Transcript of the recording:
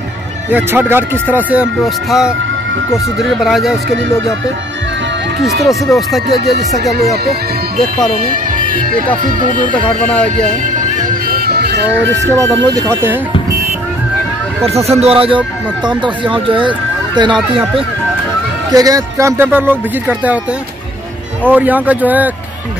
यह छठ घाट किस तरह से व्यवस्था को सुदृढ़ बनाया जाए उसके लिए लोग यहाँ पे किस तरह से व्यवस्था किया गया, जैसा कि आप लोग यहाँ पे देख पा रहे होंगे। ये काफ़ी दूर दूर तक घाट बनाया गया है। और इसके बाद हम लोग दिखाते हैं प्रशासन द्वारा जो तमाम तरह से यहाँ जो है तैनाती यहाँ पे किए गए। टाइम टाइम पर लोग विजिट करते रहते हैं। और यहाँ का जो है।